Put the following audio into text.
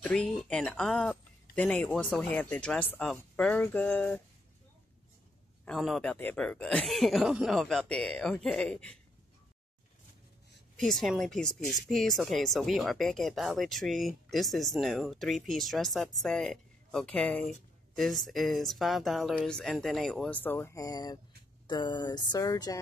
3 and up. Then they also have the dress of burger. I don't know about that burger. I don't know about that, okay? Peace, family, peace, peace, peace. Okay, so we are back at Dollar Tree. This is new, 3-piece dress-up set, okay? This is $5, and then they also have the surgeon.